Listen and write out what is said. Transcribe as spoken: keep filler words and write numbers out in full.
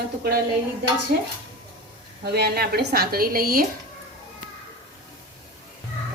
ટુકડા લઈ લીધા છે. હવે આને આપણે સાંતળી લઈએ.